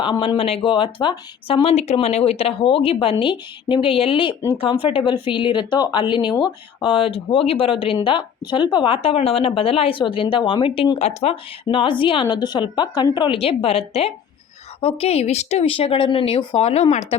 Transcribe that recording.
ಅಮ್ಮನ ಮನೆಗೋ ಅಥವಾ ಸಂಬಂಧಿಕರ ಮನೆಗೋ ಈ ಥರ ಹೋಗಿ ಬನ್ನಿ. ನಿಮಗೆ ಎಲ್ಲಿ ಕಂಫರ್ಟೇಬಲ್ ಫೀಲ್ ಇರುತ್ತೋ ಅಲ್ಲಿ ನೀವು ಹೋಗಿ ಬರೋದ್ರಿಂದ, ಸ್ವಲ್ಪ ವಾತಾವರಣವನ್ನು ಬದಲಾಯಿಸೋದ್ರಿಂದ ವಾಮಿಟಿಂಗ್ ಅಥವಾ ನಾಸಿಯಾ ಅನ್ನೋದು ಸ್ವಲ್ಪ ಕಂಟ್ರೋಲಿಗೆ ಬರುತ್ತೆ. ಓಕೆ, ಇವಿಷ್ಟು ವಿಷಯಗಳನ್ನು ನೀವು ಫಾಲೋ ಮಾಡ್ತಾ.